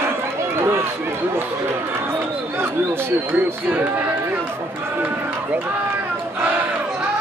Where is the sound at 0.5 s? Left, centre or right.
Right.